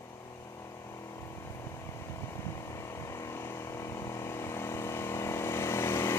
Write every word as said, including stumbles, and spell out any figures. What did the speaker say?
(no speech)